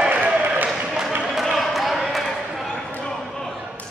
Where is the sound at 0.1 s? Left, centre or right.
Right.